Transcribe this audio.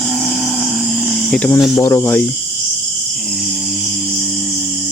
এটা মনে হয় বড় ভাই।